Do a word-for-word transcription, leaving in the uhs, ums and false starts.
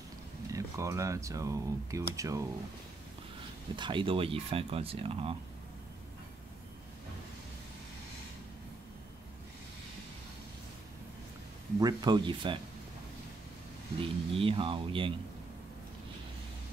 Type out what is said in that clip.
一個咧就叫做你睇到嘅 effect 嗰陣時候嚇。Ripple effect，漣漪效應。